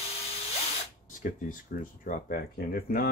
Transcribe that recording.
Let's get these screws to drop back in. If not,